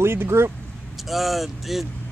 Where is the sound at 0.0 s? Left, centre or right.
Right.